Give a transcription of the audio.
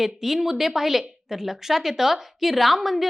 हे तीन मुद्दे पाहिले तर लक्षात येतं की राम मंदिर.